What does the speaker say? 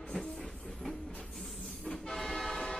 (no speech)